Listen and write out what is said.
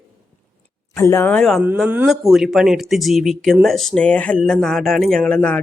എല്ലാവരും അന്നന്ന് കൂലിപ്പണി എടുത്ത് ജീവിക്കുന്ന സ്നേഹമുള്ള നാടാണ് ഞങ്ങളെ നാട്.